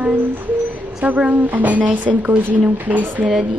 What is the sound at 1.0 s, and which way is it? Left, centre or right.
A woman's voice, right.